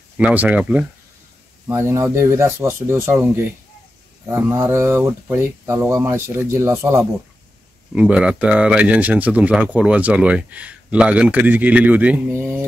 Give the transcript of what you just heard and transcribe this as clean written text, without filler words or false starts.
नाव सांगा आपलं. माझे नाव देवीदास वासुदेव साळुंके, राहणार वटफळी, तालुका माळशिरस, जिल्हा सोलापूर. बरं, आता रायजन्शनचा तुमचा हा खोडवा चालू आहे. लागण कधी केलेली होती? मी